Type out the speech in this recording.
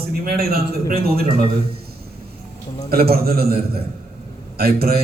സിനിമയുടെ ഇതാണെന്ന് എപ്പോഴും തോന്നിയിട്ടുണ്ടോ അത്? അല്ല, പറഞ്ഞല്ലോ നേരത്തെ അഭിപ്രായം.